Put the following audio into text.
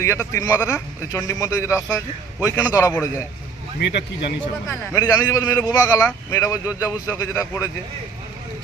ইয়েটা তিন মাথাটা ওই চণ্ডীর মধ্যে যে রাস্তা আছে ওইখানে ধরা পড়ে যায়। মেয়েটা কি জানিস আপনাদের? মেয়েটা জানিয়ে বলে মেয়েটা বোবা গালা, মেয়েটা আবার জোর জবরদস্তি ওকে যেটা করেছে।